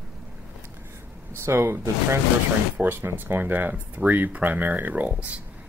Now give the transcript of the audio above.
So the transverse reinforcement is going to have three primary roles.